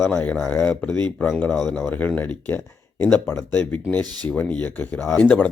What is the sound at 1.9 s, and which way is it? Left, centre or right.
Speech, left.